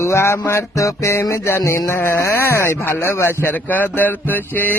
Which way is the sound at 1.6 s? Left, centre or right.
Left.